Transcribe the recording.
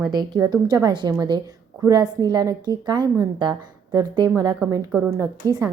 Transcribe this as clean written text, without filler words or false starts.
किंवा तुमच्या भाषेमध्ये खुरासणीला नक्की काय म्हणता, तर ते मला कमेंट करून नक्की सांगा.